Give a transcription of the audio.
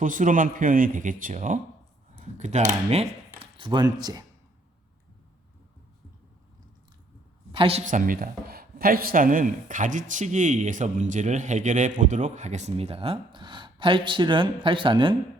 소수로만 표현이 되겠죠. 그 다음에 두 번째 84입니다. 84는 가지치기에 의해서 문제를 해결해 보도록 하겠습니다. 84는